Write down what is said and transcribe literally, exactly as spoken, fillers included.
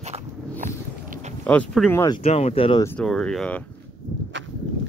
I was pretty much done with that other story. Uh,